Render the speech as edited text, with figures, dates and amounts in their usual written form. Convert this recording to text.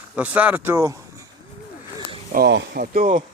Do startu. O, a tu.